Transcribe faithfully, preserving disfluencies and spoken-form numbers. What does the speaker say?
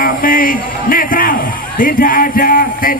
Mei netral, tidak ada.